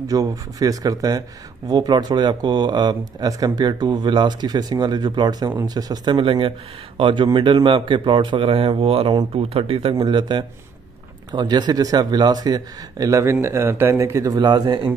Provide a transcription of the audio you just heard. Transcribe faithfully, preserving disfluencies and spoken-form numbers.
जो फेस करते हैं वो प्लॉट थोड़े आपको as compare to Vilas की फेसिंग वाले जो प्लॉट्स हैं उनसे सस्ते मिलेंगे। और जो मिडल में आपके प्लॉट्स वगैरह हैं वो around two thirty तक मिल जाते हैं। और जैसे जैसे आप विलास के eleven ten ए के जो विलास हैं इन।